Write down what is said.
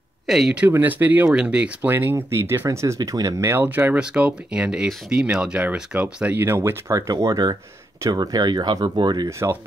Hey YouTube, in this video we're going to be explaining the differences between a male gyroscope and a female gyroscope so that you know which part to order to repair your hoverboard or your